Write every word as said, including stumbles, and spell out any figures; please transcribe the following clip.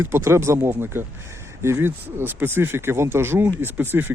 Від потреб замовника і від специфіки вантажу, і специфіки.